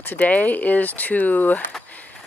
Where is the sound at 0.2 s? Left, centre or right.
Left.